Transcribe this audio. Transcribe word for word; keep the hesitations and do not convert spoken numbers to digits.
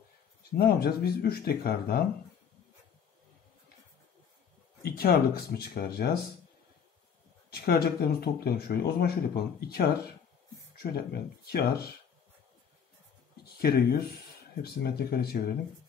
Şimdi ne yapacağız? Biz üç dekardan iki ar'lık kısmı çıkaracağız. Çıkaracaklarımızı toplayalım şöyle. O zaman şöyle yapalım. iki ar, şöyle yapmayalım. iki ar, iki kere yüz, hepsini metrekare çevirelim.